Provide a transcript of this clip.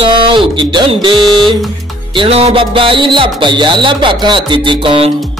Ògìdánde ìran bàbá yín làbàyà lábàkan àtètè kan.